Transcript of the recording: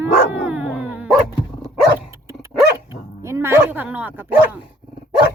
เห็นหมาอยู่ข้างนอกกับพี่น้อง